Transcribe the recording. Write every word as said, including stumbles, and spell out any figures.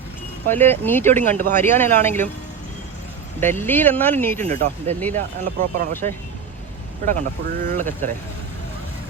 അപ്പോൾ അതിൽ നീറ്റ് എവിടെയും കണ്ടു. ഇപ്പോൾ ഹരിയാനയിലാണെങ്കിലും ഡൽഹിയിൽ എന്നാലും നീറ്റ് ഉണ്ട് കേട്ടോ. ഡൽഹിയിൽ നല്ല പ്രോപ്പറാണ്. പക്ഷേ ഇവിടെ കണ്ടോ, ഫുള്ള് കച്ചറ.